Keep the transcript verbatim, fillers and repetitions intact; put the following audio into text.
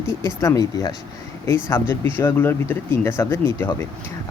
ইসলামের ইতিহাস। এই সাবজেক্ট বিষয়গুলোর ভিতরে তিনটা সাবজেক্ট নিতে হবে।